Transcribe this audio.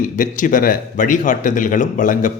வெற்றி பெற வழிகாட்டுதல்களும் வழங்கப்படும்.